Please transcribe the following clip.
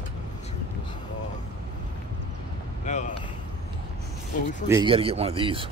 Turn this off. Now, Yeah, you got to get one of these.